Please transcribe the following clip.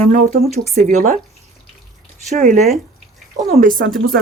Nemli ortamı çok seviyorlar. Şöyle 10-15 santim uzak.